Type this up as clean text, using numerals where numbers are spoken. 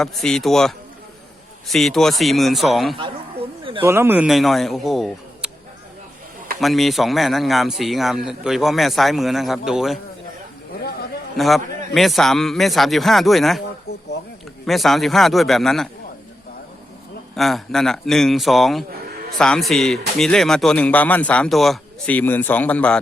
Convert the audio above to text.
ครับสี่ตัว สี่ตัว42,000ตัวละหมื่นหน่อยๆโอ้โห มันมีสองแม่นั้นงามสีงาม โดยเฉพาะแม่ซ้ายมือนะครับ ดูไว้ นะครับ เมตร 3 เมตร 35ด้วยนะ เมตร 35ด้วยแบบนั้นอ่ะ นั่นอ่ะหนึ่งสองสามสี่มีเล่มาตัวหนึ่งบาร์มันสามตัว42,000 บาท